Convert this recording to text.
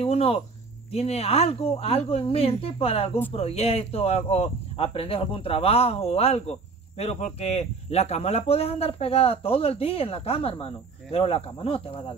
Uno tiene algo en mente para algún proyecto o aprender algún trabajo o algo. Pero porque la cama la puedes andar pegada todo el día en la cama, hermano. Sí. Pero la cama no te va a dar.